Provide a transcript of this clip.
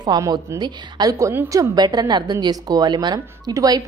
Form అవుతుంది. అది కొంచెం బెటర్ అని అర్థం చేసుకోవాలి మనం. ఇటువైపు.